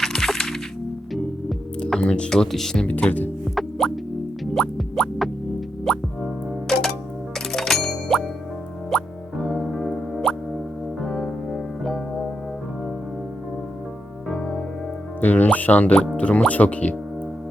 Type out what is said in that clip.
Tamirci bot işini bitirdi. Ürünün şu anda durumu çok iyi.